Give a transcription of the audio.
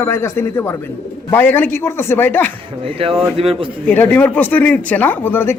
ভাইয়ের কাছ থেকে নিতে পারবেন। ভাই এখানে কি করতেছে ভাই এটা? এটা ডিমের প্রস্তুতি। এটা ডিমের প্রস্তুতি নিচ্ছে না বন্ধুরা।